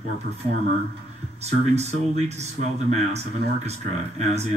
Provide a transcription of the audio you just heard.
Or performer, serving solely to swell the mass of an orchestra, as in.